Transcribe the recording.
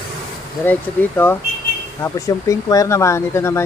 Diretso dito. Tapos yung pink wire naman, ito naman.